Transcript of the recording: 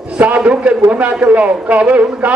साधु के घुमा के लाओ, कहबै हुनका।